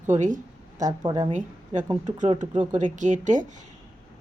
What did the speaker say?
করি। তারপর আমি এরকম টুকরো টুকরো করে কেটে।